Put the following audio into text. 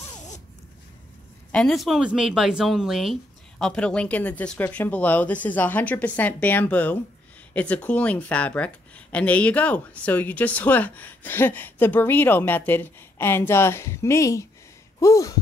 And this one was made by Zonli. I'll put a link in the description below. This is 100% bamboo. It's a cooling fabric. And there you go. So you just saw the burrito method. And me, whew,